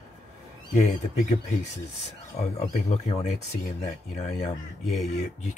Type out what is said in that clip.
Yeah, the bigger pieces. I've been looking on Etsy and that, you know, yeah, you